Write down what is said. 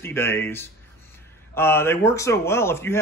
Days. They work so well. If you